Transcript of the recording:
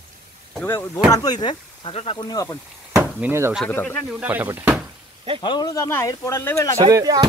Boat आणतो इथे, साखर टाकून नेऊ आपण. मी नाही जाऊ शकत आता पटापट. हळूहळू जाणार आहे, पोडायला लय वेळ लागेल. सगळे.